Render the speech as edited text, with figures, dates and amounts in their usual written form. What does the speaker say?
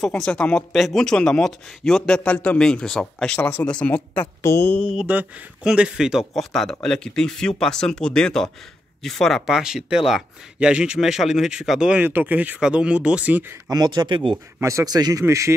For consertar a moto, pergunte o ano da moto. E outro detalhe também, pessoal, a instalação dessa moto tá toda com defeito, ó, cortada. Olha aqui, tem fio passando por dentro, ó, de fora a parte até lá. E a gente mexe ali no retificador, eu troquei o retificador, mudou sim, a moto já pegou. Mas só que se a gente mexer,